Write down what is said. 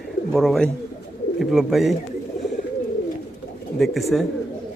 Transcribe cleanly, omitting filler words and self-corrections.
বড় ভাই বিপ্লব ভাই দেখতেছে।